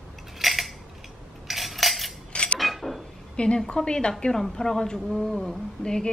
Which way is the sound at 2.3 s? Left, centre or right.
Left.